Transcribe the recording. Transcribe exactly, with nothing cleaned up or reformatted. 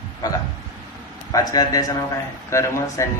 बघा, पाचव्या अध्यायाचं नाव काय? कर्म.